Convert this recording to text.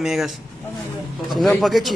Amigas. Si no, ¿para qué?